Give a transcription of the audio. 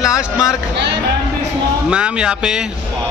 Last mark ma'am यहाँ पे।